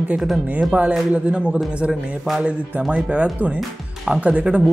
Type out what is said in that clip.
එකට නේපාලය ඇවිල්ලා තිනවා. මොකද මේ සැරේ නේපාලයේදී තමයි පැවැත්වුනේ. අංක 2ට.